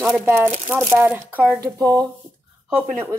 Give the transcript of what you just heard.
Not a bad card to pull. Hoping it was.